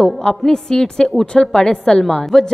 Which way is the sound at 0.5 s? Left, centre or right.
Centre.